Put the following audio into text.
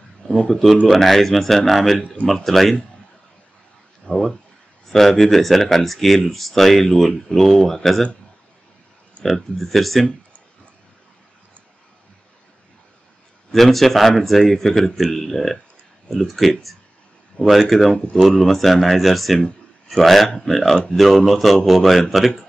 ممكن تقول له أنا عايز مثلا اعمل multi line اهوت، فبيبدأ يسألك على ال scale وال style وال flow وهكذا، فبتبدأ ترسم زي ما انت شايف، عامل زي فكرة ال AutoCAD. وبعد كده ممكن تقول له مثلا عايز ارسم شعاع، أو تديله نقطة وهو بقى ينطلق.